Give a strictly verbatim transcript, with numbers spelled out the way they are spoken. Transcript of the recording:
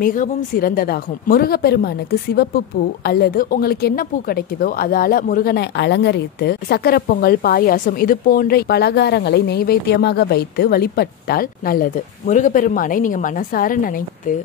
மிகவும் சிறந்ததாகும். முருகப்பெருமானுக்கு சிவப்பு பூ அல்லது உங்களுக்கு என்ன பூ கிடைக்குதோ அதால முருகனை அலங்கரித்து சக்கரை பொங்கல், பாயாசம் இது போன்ற பலகாரங்களை நெய்வேத்தியமாக வைத்து வழிபட்டால் நல்லது. முருகப்பெருமானை நீங்க மனசார நினைத்து.